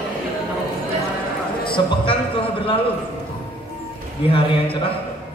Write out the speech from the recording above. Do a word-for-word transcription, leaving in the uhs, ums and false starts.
Sepekan telah berlalu. Di hari yang cerah,